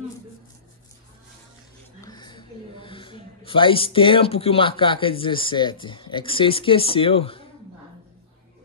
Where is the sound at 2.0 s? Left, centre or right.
Centre.